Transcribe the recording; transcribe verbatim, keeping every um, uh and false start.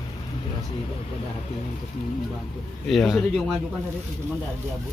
Inspirasi pada hatinya untuk membantu. Iya. Saya sudah juga mengajukan tadi itu, cuman dari dia.